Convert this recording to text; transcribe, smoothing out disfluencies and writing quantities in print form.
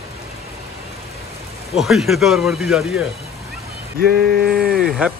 ओ ये तो और बढ़ती जा रही है। ये हैप्पी।